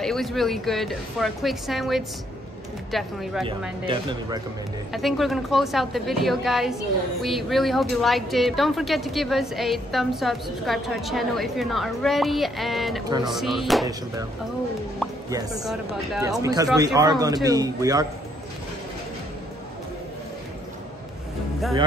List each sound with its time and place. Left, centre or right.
0.0 s a woman's voice: centre
3.8 s speech: centre
4.9 s a woman's voice: centre
15.2 s speech: centre